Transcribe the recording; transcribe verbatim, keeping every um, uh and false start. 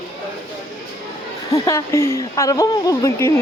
Araba mı buldun?